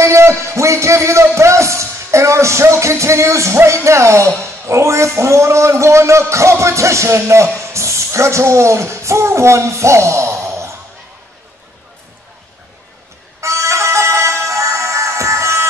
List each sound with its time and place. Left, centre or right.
0.0 s a man's voice: right
13.4 s music: right